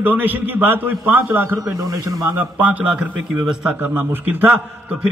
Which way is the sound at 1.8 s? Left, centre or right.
Right.